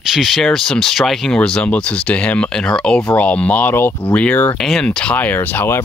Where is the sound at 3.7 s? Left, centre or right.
Left.